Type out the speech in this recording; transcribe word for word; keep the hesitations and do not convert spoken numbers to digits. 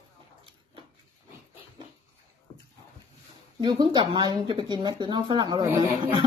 อยู่เพิ่งกลับมายังจะไปกินแมคโดนัลด์ฝรั่งอร่อยไหม